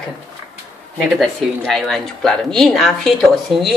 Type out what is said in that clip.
Ne kadar sevindi hayvancıklarım. Yiyin, afiyet olsun, yiyin.